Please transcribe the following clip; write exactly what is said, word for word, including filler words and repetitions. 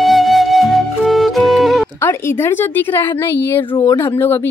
और इधर जो दिख रहा है ना ये रोड, हम लोग अभी।